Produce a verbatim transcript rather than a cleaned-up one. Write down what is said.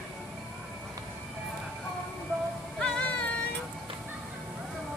Hi!